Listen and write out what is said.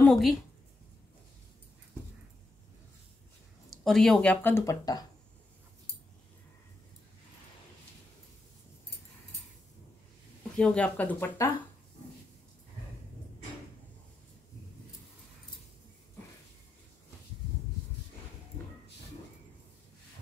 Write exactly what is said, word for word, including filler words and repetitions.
होगी। और ये हो गया आपका दुपट्टा, ये हो गया आपका दुपट्टा।